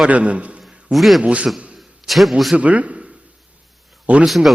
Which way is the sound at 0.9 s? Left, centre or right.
Centre.